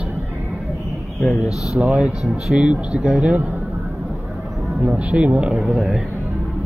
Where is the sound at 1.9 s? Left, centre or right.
Centre.